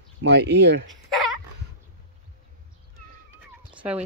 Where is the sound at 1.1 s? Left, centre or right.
Centre.